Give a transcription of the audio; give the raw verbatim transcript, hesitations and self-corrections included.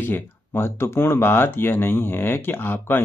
देखिए, महत्वपूर्ण बात यह नहीं है कि आपका।